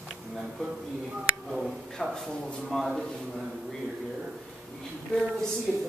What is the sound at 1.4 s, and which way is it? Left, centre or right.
Speech, centre.